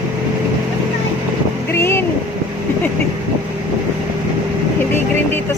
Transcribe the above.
Green. Hindi green dito.